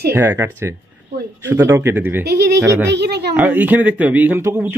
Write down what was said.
হ্যাঁ কাটছে, সুতাটাও কেটে দিবে। দেখি দেখি দেখি না কেমন। আর এখানে দেখতে পাবি, এখানে তোকে উঁচু।